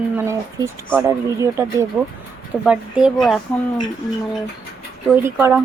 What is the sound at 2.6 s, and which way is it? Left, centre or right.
Speech, centre.